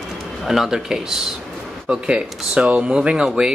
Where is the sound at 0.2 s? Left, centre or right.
Centre.